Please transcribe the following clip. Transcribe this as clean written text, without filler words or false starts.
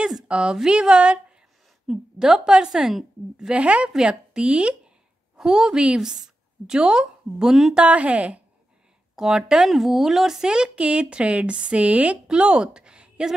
Is a weaver. The person, वह व्यक्ति, who weaves, जो बुनता है, कॉटन, वूल और सिल्क के थ्रेड से क्लोथ। यस।